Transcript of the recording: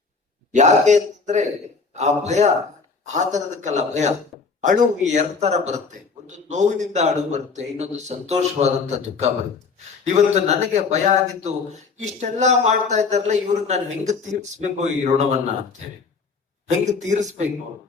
ಯಾಕೆ ಅಂತಂದ್ರೆ ಆ ಭಯ ಆ ತರದಕ್ಕೆಲ್ಲ ಭಯ. ಅಳು ಎರಡ್ ತರ ಬರುತ್ತೆ. ಒಂದು ನೋವಿನಿಂದ ಅಳು ಬರುತ್ತೆ, ಇನ್ನೊಂದು ಸಂತೋಷವಾದಂತ ದುಃಖ ಬರುತ್ತೆ. ಇವತ್ತು ನನಗೆ ಭಯ ಆಗಿದ್ದು, ಇಷ್ಟೆಲ್ಲಾ ಮಾಡ್ತಾ ಇದ್ದಾರಲ್ಲ ಇವ್ರಿಗೆ ನಾನು ಹೆಂಗ್ ತೀರಿಸ್ಬೇಕು ಈ ಋಣವನ್ನ ಅಂತ ಹೇಳಿ, ಹೆಂಗ್ ತೀರಿಸ್ಬೇಕು.